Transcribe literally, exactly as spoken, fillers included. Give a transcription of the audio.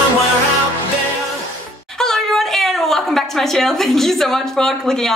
Hello everyone and welcome back to my channel. Thank you so much for clicking on.